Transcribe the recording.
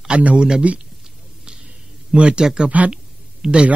อันนะฮูนบี เมื่อจักรพรรดิได้